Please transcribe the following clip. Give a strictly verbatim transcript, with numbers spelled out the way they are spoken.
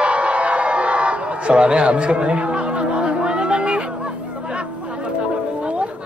Solarnya habis katanya. Gimana dong nih?